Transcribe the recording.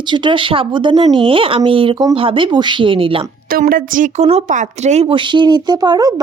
কিছুটা সাবুদানা নিয়ে আমি এরকমভাবে বসিয়ে নিলাম। তোমরা যে কোনো পাত্রেই বসিয়ে নিতে পারো।